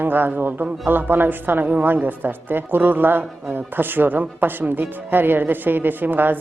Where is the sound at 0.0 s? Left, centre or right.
Right.